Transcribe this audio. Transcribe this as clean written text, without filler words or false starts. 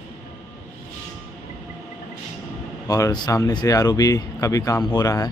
और सामने से ROB का भी काम हो रहा है।